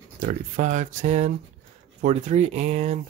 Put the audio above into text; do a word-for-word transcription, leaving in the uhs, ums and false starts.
thirty-five, ten, forty-three, and